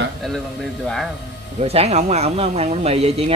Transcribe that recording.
Để lưu ban đêm cho bả. Rồi sáng ông ăn bánh mì vậy chị.